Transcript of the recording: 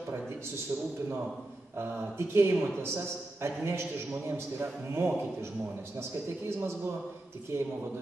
Susirūpino tikėjimo tiesas atnešti žmonėms, tai yra mokyti žmonės, nes katekizmas buvo tikėjimo vadovėlis.